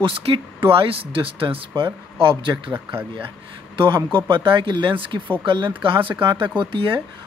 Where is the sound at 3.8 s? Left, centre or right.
Right.